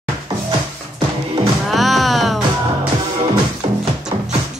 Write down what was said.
Wow.